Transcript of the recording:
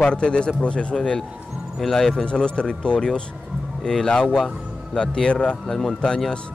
Parte de ese proceso en la defensa de los territorios, el agua, la tierra, las montañas.